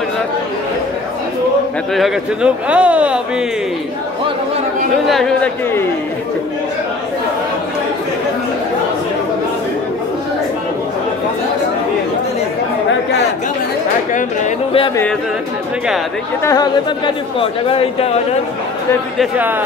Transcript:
Petro joga sinuca. Ô, Alvin! Nos ajuda aqui! A câmera aí não vê a mesa, né? Obrigado. Quem tá jogando tá ficando de forte. Agora a gente tá olhando, sempre deixa.